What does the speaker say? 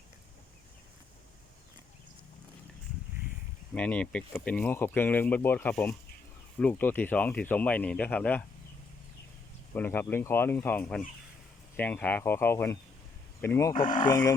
แม่นี่ก็เป็นงูขบเครื่องเรื่องบดๆครับผม ลูกตัวที่สองที่สมไว้นี่เด้อครับเด้อ เพิ่นนะครับเรื่องคอเรื่องทองเพิ่น แข้งขาคอเข้าเพิ่น เป็นงูครบเครื่องเรื่อง